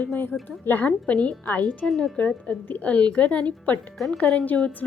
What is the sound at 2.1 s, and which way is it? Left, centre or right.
A woman's voice, centre.